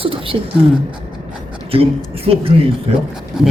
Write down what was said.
수도 없이. 지금 수업 중이세요?